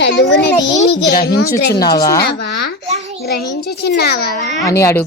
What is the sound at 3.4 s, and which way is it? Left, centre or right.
Speech, left.